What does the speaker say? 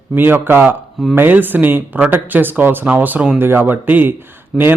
మీ యొక్క మెయిల్స్ని ప్రొటెక్ట్ చేసుకోవాల్సిన అవసరం ఉంది. కాబట్టి నేను